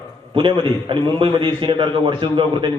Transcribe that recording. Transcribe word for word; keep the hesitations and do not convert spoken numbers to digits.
पुण्यामध्ये आणि मुंबईमध्ये सिनेतारका वर्षा उसगावकर त्यांनी.